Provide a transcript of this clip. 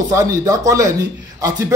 Sá ni, ìdákọ́lẹ̀ ni àti bẹ́ẹ̀.